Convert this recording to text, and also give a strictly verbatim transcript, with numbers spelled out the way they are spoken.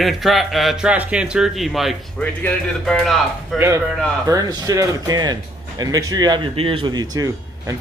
Gonna tra- uh, trash can turkey, Mike. We're gonna do the burn off. First burn off. Burn the shit out of the can. And make sure you have your beers with you too. And